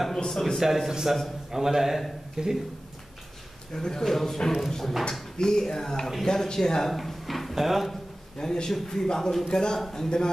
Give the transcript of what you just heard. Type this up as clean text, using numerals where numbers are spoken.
وبالتالي تخسر عملاء كثير. يا دكتور، في وكالة شهاب. أيوه. يعني أشوف في بعض الوكلاء عندما.